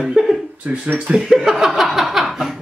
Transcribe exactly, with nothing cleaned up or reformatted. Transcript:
two sixty.